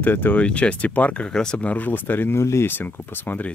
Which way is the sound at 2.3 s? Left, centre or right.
Left.